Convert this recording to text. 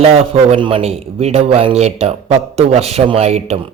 കലാഭവൻ മണി വിടവാങ്ങിയിട്ട് 10 വർഷമായിട്ടും.